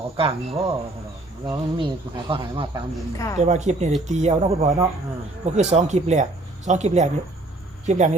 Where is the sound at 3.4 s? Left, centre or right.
Right.